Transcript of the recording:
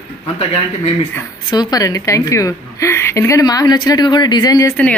అంత గ్యారంటీ మేము ఇస్తాం. సూపర్ అండి, thank you. ఎందుకంటే మాకు నచ్చినట్టుగా కూడా డిజైన్ చేస్తేనే.